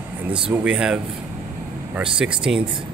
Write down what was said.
And this is what we have, our 16th.